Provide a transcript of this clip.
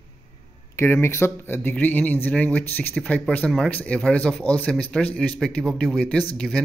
কেৰেমিক্সত degree in engineering with 65% marks, average of all semesters irrespective of the weightage given.